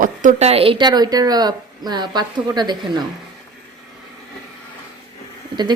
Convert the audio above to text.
কতটা এইটার ওইটার পার্থক্যটা দেখে নাও। এটা।